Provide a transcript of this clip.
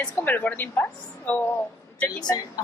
¿Es como el boarding pass o check-in? Sí.